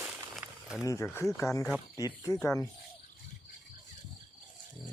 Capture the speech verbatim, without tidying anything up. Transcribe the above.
อันนี้ก็คือกันครับ ติดคือกัน